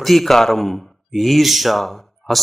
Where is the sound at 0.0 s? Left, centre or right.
Centre.